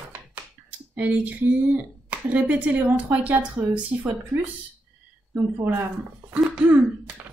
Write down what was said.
Elle écrit répétez les rangs 3 et 4 6 fois de plus. Donc pour la...